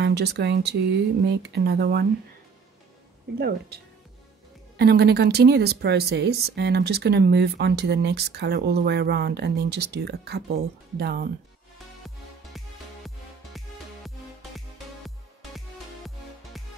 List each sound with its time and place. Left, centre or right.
0.0 s a woman's voice: right
3.3 s a woman's voice: right
12.5 s music: centre
15.0 s music: centre